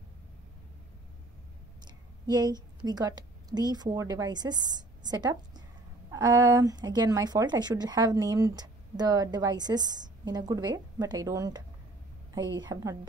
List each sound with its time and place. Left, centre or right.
1.9 s a woman's voice: centre